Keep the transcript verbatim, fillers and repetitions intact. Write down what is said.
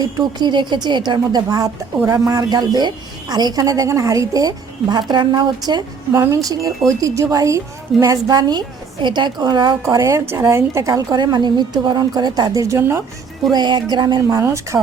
টুকরি রেখেছে, এটার মধ্যে ভাত ওরা মার গালবে। আর এখানে দেখেন হাঁড়িতে ভাত রান্না হচ্ছে। ময়মনসিংহের ঐতিহ্যবাহী মেজবানি এটা ওরা করে, যারা ইন্তেকাল করে মানে মৃত্যুবরণ করে তাদের জন্য পুরো এক গ্রামের মানুষ খাওয়া।